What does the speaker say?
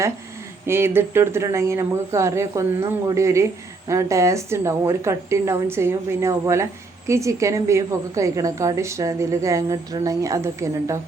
ഇതിട്ട് കൊടുത്തിട്ടുണ്ടെങ്കിൽ നമുക്ക് കറിയൊക്കെ ഒന്നും കൂടി ഒരു ടേസ്റ്റ് ഉണ്ടാവും, ഒരു കട്ടി ഉണ്ടാവും ചെയ്യും. പിന്നെ അതുപോലെ ഈ ചിക്കനും ബീഫൊക്കെ കഴിക്കണക്കാട്ടും ഇഷ്ടം ഇതിൽ കിഴങ്ങ് ഇട്ടിട്ടുണ്ടെങ്കിൽ അതൊക്കെയാണ് കേട്ടോ.